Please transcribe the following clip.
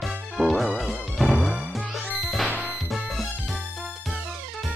(no speech)